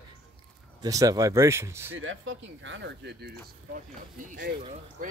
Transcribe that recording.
That's that vibrations. Dude, that fucking Connor kid, dude, is fucking a beast, bro.